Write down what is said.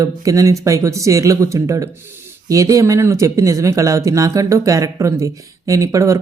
కింద నుంచి పైకి వచ్చి చైర్లో కూర్చుంటాడు. ఏది ఏమైనా నువ్వు చెప్పింది నిజమే కళావతి, నాకంటూ క్యారెక్టర్ ఉంది. నేను ఇప్పటి వరకు